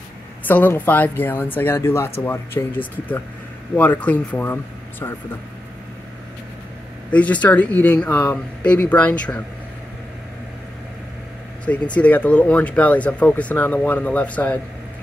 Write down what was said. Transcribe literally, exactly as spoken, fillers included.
It's a little five gallon, so I gotta do lots of water changes, keep the water clean for them. Sorry for the... They just started eating um, baby brine shrimp. So you can see they got the little orange bellies. I'm focusing on the one on the left side.